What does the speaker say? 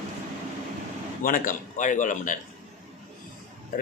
வணக்கம், வாழ்க வளமுடன்.